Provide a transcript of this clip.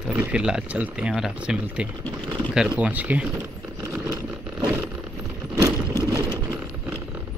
तो अभी फ़िलहाल चलते हैं और आपसे मिलते हैं घर पहुंच के।